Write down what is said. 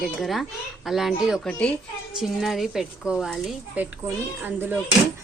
దగ్గర అలాంటిది ఒకటి చిన్నది పెట్టుకోవాలి. పెట్టుకొని అందులోకి.